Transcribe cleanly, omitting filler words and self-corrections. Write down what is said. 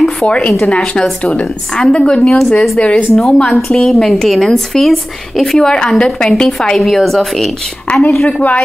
For international students. And the good news is there is no monthly maintenance fees if you are under 25 years of age, and it requires